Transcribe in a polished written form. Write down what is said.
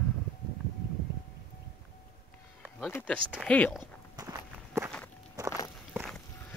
Look at this tail.